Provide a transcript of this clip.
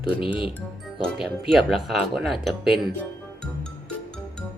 ตัวนี้ของแถมเพียบราคาก็น่าจะเป็น